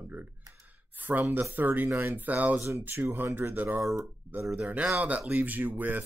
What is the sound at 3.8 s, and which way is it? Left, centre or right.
Speech, right.